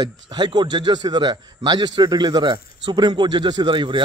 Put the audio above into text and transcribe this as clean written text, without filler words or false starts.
High court judges ಇದ್ದಾರೆ, ಮ್ಯಾಜಿಸ್ಟ್ರೇಟ್ಗಳಿದ್ದಾರೆ, supreme court judges ಇದ್ದಾರೆ. ಇವರು.